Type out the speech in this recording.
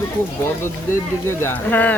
খুব বড়দের দিকে যায়। হ্যাঁ।